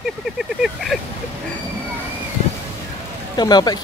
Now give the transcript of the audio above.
Come out back.